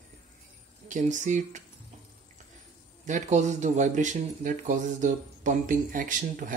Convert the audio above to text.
You can see it. That causes the vibration, that causes the pumping action to happen.